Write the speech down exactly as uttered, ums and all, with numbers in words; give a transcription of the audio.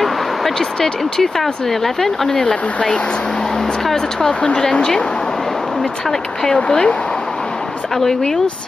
Registered in two thousand eleven on an eleven plate. This car has a twelve hundred engine, in metallic pale blue. Has alloy wheels.